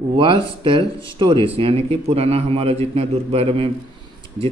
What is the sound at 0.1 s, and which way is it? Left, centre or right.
A man's voice, right.